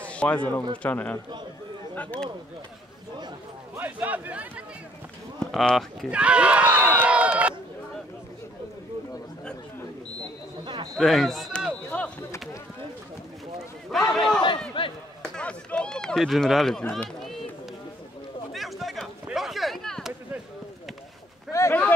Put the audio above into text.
Moje za Novomoščane, ja. Ah, kje. Thanks. Kje je Generali, pizda?